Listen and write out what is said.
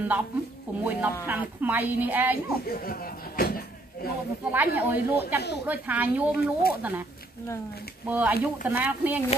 10 6 10ឆ្នាំថ្មីនេះឯងលក់ស្រឡាញ់អើយលក់ចាត់ទុកដូចថាញោមលក់ទៅណា ហ្នឹង បើអាយុតាណាគ្នា។